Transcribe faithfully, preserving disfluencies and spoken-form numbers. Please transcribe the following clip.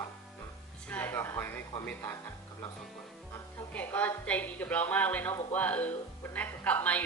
เนาะ ใช่ แล้วก็ ค่ะ คอยให้ความเมตตากันกับเราสองคนครับ เถ้าแก่ก็ใจดีกับเรามากเลยเนาะบอกว่าเออวันหน้าก็กลับมาอยู่.